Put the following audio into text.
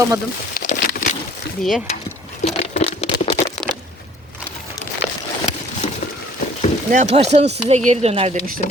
Alamadım diye. Ne yaparsanız size geri döner demiştim.